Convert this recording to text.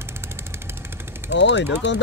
Ôi, được con.